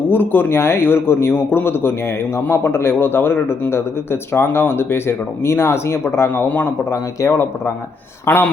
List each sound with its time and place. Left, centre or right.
0.1 s a man's voice: left
8.3 s a man's voice: left